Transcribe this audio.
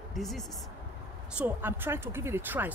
diseases. So I'm trying to give it a try.